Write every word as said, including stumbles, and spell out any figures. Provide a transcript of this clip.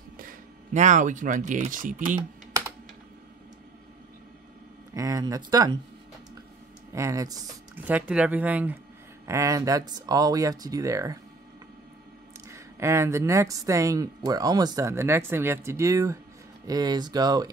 Now we can run D H C P, and that's done. And it's detected everything, and that's all we have to do there. And the next thing, we're almost done. The next thing we have to do is go